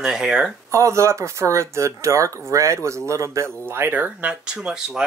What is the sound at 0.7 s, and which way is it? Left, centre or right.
Speech, right.